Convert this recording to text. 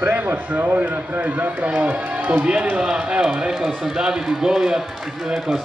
Premoćno je ovdje na kraju zapravo pobijedila, evo, rekao sam David i Golijat, rekao.